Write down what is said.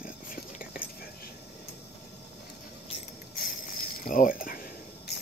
Yeah, feels like a good fish. Oh yeah.